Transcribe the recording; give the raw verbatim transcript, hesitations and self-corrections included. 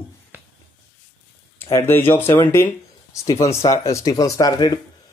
At the age of seventeen, Stephen Stephen started.